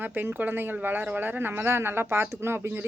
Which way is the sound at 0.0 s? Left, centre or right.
Right.